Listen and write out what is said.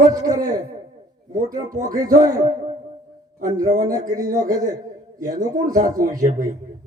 કરે, મોટર પોખે થાય અને રવાના કરી નાખે છે, એનું કોણ થતું હશે ભાઈ?